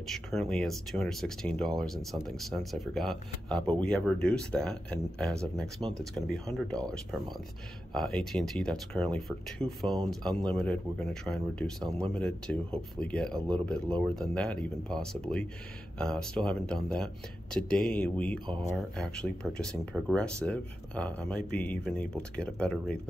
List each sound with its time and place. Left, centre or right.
0.1 s speech: centre